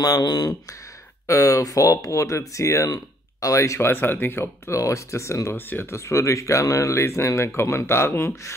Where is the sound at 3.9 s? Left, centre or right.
Left.